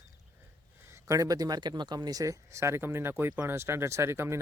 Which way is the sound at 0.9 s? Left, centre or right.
Right.